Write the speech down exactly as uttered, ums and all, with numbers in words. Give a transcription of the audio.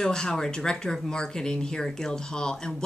Joe Howard, Director of Marketing here at Guildhall, and